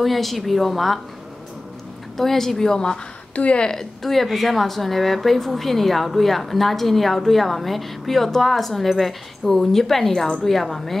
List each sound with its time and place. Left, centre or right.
0.0 s speech: centre
2.1 s a woman's voice: centre
3.3 s a woman's voice: left
3.6 s a woman's voice: centre